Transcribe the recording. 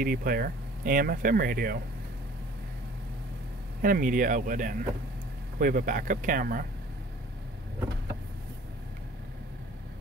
CD player, AM/FM radio, and a media outlet in. We have a backup camera.